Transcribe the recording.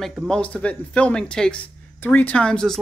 Make the most of it, and filming takes 3 times as